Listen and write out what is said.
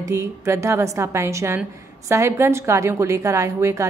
वृद्धावस्था पेंशन, साहिबगंज कार्यों को लेकर आए हुए।